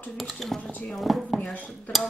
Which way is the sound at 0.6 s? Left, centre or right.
Left.